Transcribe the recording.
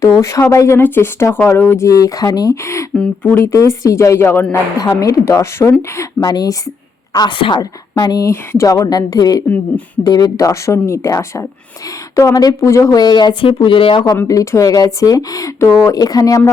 তো সবাই যেন চেষ্টা করো যে এখানে পুরীতে শ্রীজয় জগন্নাথ ধামের দর্শন মানে আসার, মানে জগন্নাথ দেবের দর্শন নিতে আসার। তো আমাদের পুজো হয়ে গেছে, পুজো দেওয়া কমপ্লিট হয়ে গেছে। তো এখানে আমরা।